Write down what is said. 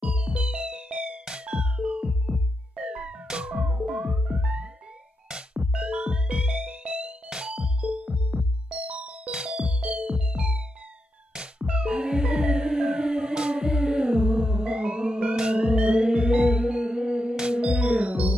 (no speech)